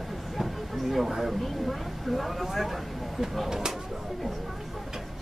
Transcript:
I mean, you don't have them. No, I don't have any more.